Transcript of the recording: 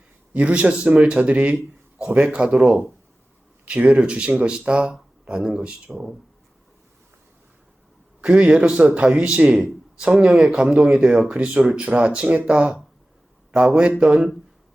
이루셨음을 저들이 고백하도록 기회를 주신 것이다 라는 것이죠. 그 예로서 다윗이 성령의 감동이 되어 그리스도를 주라 칭했다 라고 했던